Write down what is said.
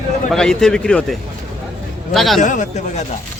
बघा, इथे विक्री होते. टाका ना. बघा आता.